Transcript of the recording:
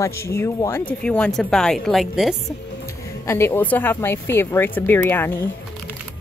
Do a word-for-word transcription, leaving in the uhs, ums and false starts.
Much you want if you want to buy it like this. And they also have my favorite biryani.